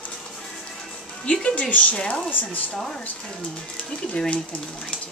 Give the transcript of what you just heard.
You could do shells and stars, couldn't you? You could do anything you wanted to.